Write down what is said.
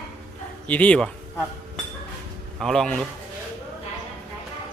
อีที่ป่ะ ครับ เอาลองมึงดู